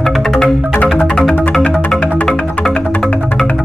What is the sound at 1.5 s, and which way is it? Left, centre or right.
Music, left.